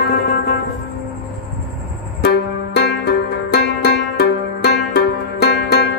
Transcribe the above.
(no speech)